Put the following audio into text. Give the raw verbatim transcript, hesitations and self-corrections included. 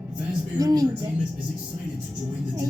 Fazbear Dur. Entertainment is excited to join the